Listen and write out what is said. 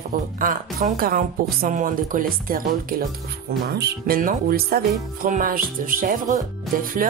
A 30-40% moins de cholestérol que l'autre fromage. Maintenant, vous le savez, fromage de chèvre, des fleurs.